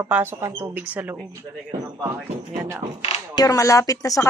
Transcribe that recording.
Papasok ang tubig sa loob. Ayan na. Oh. Malapit na sa